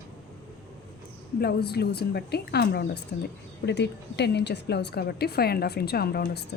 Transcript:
Blouse లూజ్ని బట్టి arm round వస్తుంది. ఇప్పుడు ఇది 10 ఇంచెస్ బ్లౌజ్ కాబట్టి 5.5 inch arm round వస్తుంది.